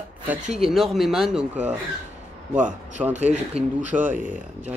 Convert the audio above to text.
Fatigue énormément, donc voilà, je suis rentré, j'ai pris une douche et direct.